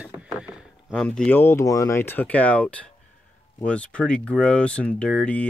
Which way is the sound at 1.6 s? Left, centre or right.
Left.